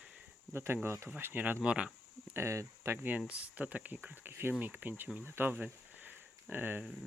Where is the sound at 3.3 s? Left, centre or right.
Right.